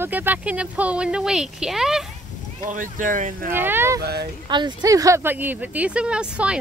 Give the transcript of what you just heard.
We'll go back in the pool in the week, yeah? What are we doing now, Yeah? Bobby? I'm too hurt about you, but do you think that's fine?